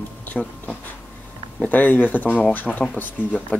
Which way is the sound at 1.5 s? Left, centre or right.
Left.